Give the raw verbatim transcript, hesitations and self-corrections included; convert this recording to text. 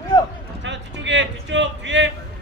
자, 뒤쪽에, 뒤쪽, 뒤에.